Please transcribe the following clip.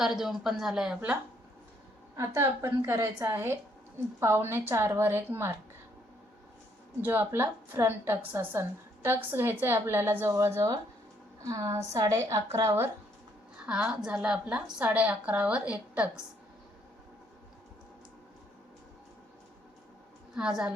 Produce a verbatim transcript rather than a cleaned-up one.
देऊन पण झाला आहे आपला. आता आपण करायचा आहे पावणे चारवर एक मार्क, जो आपला फ्रंट टक्स असन. टक्स घ्यायचा आहे आपल्याला जवळजवळ साडे अकरावर. हा झाला आपला साडे अकरावर एक टक्स, हा झाला.